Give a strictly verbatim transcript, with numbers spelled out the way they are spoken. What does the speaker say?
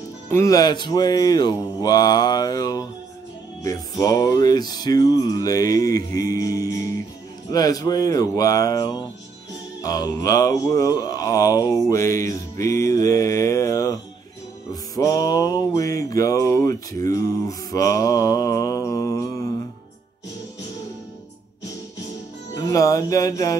Let's wait a while before it's too late. Let's wait a while. Our love will always be there before we go too far. La da da.